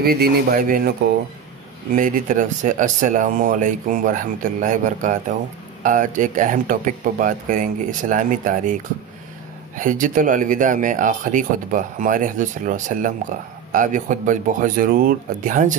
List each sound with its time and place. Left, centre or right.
0.0 s speech: right
2.0 s speech: right
9.8 s speech: right